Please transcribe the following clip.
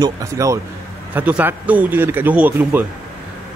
Nasi gaul. Satu-satu je dekat Johor aku jumpa.